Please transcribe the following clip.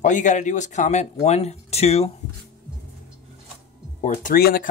All you got to do is comment 1, 2, or 3 in the